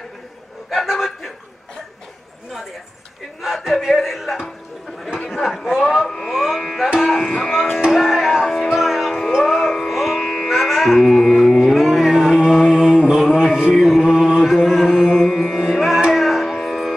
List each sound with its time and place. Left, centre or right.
0.7 s chuckle: centre
3.4 s speech: centre
5.4 s speech: centre
6.0 s music: centre
6.3 s speech: centre
6.6 s music: centre
7.0 s speech: centre
7.9 s music: centre
12.5 s mantra: centre
13.5 s a sound: centre
13.7 s chant: centre
15.2 s carnatic music: centre
16.1 s music: centre